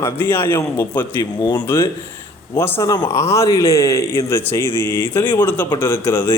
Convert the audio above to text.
அத்தியாயம் 33 வசனம் 6 இந்த செய்தி தெளிவுபடுத்தப்பட்டிருக்கிறது.